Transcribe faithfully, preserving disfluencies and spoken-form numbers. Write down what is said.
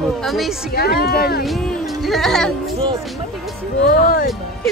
Amazing. Ang galing. Good.